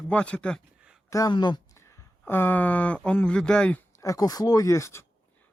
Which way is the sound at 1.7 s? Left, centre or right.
Left.